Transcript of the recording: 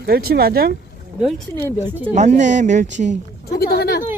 멸치 맞아? 멸치네, 멸치. 맞네, 멸치. 저기도 하나.